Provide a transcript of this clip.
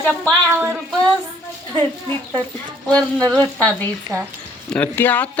त्या पायावर बस तर वरण रट्टा द्यायचा. ते आता.